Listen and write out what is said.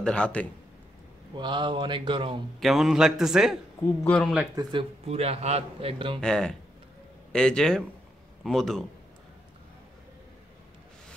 হাতে। ওয়াও, অনেক গরম। কেমন লাগতেছে? খুব গরম লাগতেছে, পুরা হাত একদম। হ্যাঁ, এই যে মধু।